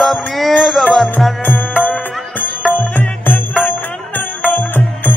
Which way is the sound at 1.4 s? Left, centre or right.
Left.